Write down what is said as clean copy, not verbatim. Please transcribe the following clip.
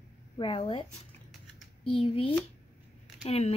Rowlet, Eevee, and a